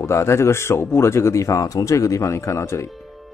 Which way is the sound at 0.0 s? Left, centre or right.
Left.